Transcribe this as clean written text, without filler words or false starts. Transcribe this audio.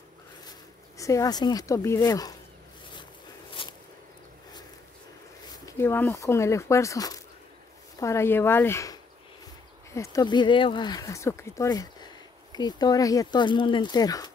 Se hacen estos videos. Aquí vamos con el esfuerzo para llevarles estos videos a los suscriptores, suscriptoras y a todo el mundo entero.